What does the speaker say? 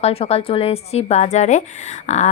সকাল সকাল চলে এসেছি বাজারে।